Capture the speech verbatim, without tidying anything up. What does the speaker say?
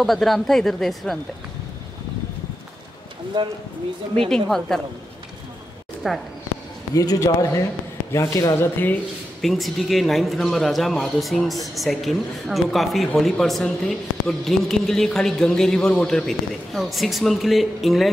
ಭದ್ರ ಅಂತ ಇದ್ರದ್ದು ಹೆಸರು ಅಂತೆ. ಮೀಟಿಂಗ್ ಹಾಲ್ ಥರ. ಸ್ಟಾರ್ಟ್. ये जो जार है, यहाँ के राजा थे पिंक सिटी के नाइन्थ नंबर राजा माधो सिंह सेकंड, जो काफ़ी होली पर्सन थे, तो ड्रिंकिंग के लिए खाली गंगे रिवर वाटर पीते थे। सिक्स मंथ के लिए इंग्लैंड।